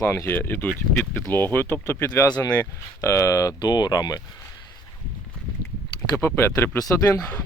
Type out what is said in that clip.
Шланги йдуть під підлогою, тобто підв'язані до рами. КПП 3 плюс 1.